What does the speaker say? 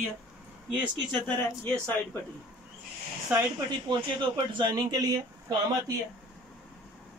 ये इसकी चादर है, ये साइड पट्टी, साइड पट्टी पोंचे के ऊपर डिजाइनिंग के लिए काम आती है।